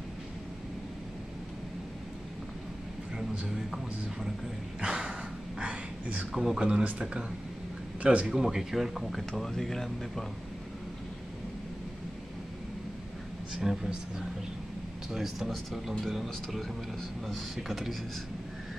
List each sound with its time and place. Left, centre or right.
4.7 s music: centre
5.6 s whispering: right
6.3 s a woman's voice: centre; by 8.3 s right
8.3 s a woman's voice: centre
13.6 s a woman's voice: centre
15.9 s speech: centre
17.3 s speech: centre